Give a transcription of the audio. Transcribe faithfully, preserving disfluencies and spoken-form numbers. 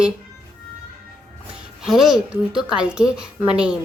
হ্যাঁ রে, তুই তো কালকে মানে।